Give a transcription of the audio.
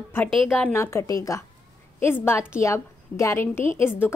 फटेगा ना कटेगा, इस बात की आप गारंटी इस दुकान।